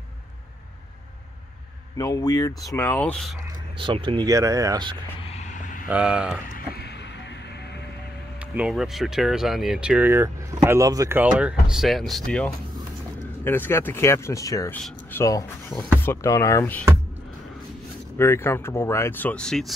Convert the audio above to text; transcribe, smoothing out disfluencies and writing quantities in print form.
No weird smells, something you gotta ask. No rips or tears on the interior. I love the color, satin steel. And it's got the captain's chairs, so flip down arms. Very comfortable ride. So it seats